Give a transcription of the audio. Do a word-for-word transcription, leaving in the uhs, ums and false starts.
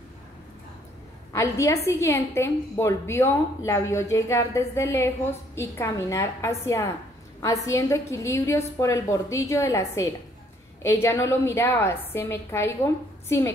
Al día siguiente volvió, la vio llegar desde lejos y caminar hacia, haciendo equilibrios por el bordillo de la acera. Ella no lo miraba. Se me caigo, si me